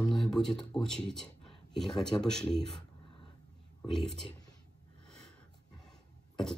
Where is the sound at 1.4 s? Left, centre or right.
Centre.